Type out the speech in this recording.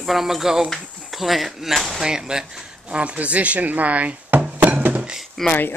But I'm gonna go plant, not plant, but position my